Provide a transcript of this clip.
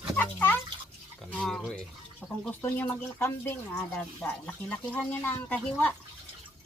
Kaldero eh. So kung gusto niyo maging kambing, laki-lakihan niyo na ang kahiwa.